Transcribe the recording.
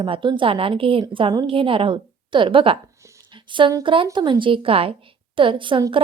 जाणून घेणार आहोत. तर बघा, संक्रांत म्हणजे काय? तर संक्रांत.